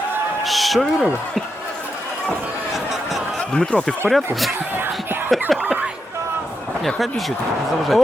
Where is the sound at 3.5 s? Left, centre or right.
Centre.